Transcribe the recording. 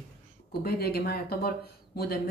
الكوباية دي يا جماعة يعتبر مدمرة.